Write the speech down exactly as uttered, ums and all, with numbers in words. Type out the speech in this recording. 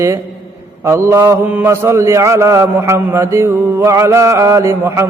আল্লাহুম্মা সাল্লি আলা মুহাম্মাদি ওয়া আলা আলি মুহাম্মাদ।